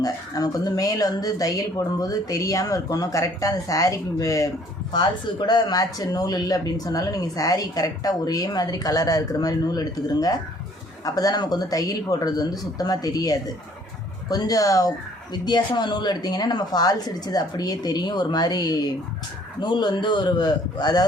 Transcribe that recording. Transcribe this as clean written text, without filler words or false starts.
நமக்கு வந்து மேலே வந்து தையல் போடும்போது தெரியாமல் இருக்கணும். கரெக்டாக அந்த சாரீக்கு ஃபால்ஸு கூட மேட்ச் நூல் இல்லை அப்படின்னு சொன்னாலும் நீங்கள் சாரீ கரெக்டாக ஒரே மாதிரி கலராக இருக்கிற மாதிரி நூல் எடுத்துக்கிறோங்க. அப்போ தான் நமக்கு வந்து தையல் போடுறது வந்து சுத்தமாக தெரியாது. கொஞ்சம் வித்தியாசமாக நூல் எடுத்திங்கன்னா நம்ம ஃபால்ஸ் அடித்தது அப்படியே தெரியும். ஒரு மாதிரி நூல் வந்து ஒரு அதாவது.